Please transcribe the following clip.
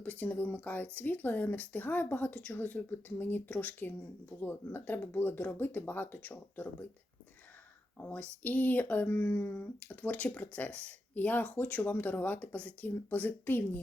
Постійно вимикають світло, я не встигаю багато чого зробити. Мені трошки треба було доробити, багато чого доробити. Ось. І творчий процес. Я хочу вам дарувати позитивні.